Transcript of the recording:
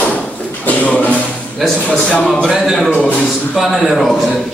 Allora, adesso passiamo a Bread and Roses, il pane e le rose.